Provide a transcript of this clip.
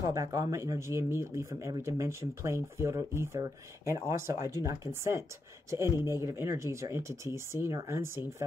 Call back all my energy immediately from every dimension, plane, field, or ether. And also, I do not consent to any negative energies or entities, seen or unseen.